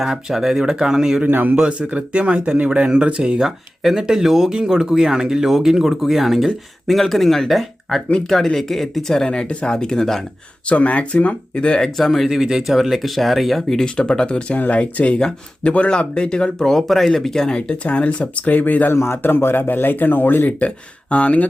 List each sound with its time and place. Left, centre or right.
0.0 s speech: centre
1.3 s a man's voice: right
1.5 s speech: centre
3.4 s speech: centre
10.7 s speech: left
11.9 s speech: centre
13.8 s speech: centre
17.8 s speech: left
18.9 s speech: left
20.6 s speech: left